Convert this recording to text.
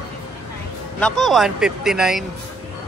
Nako, 159.